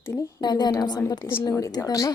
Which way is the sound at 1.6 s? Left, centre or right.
Left.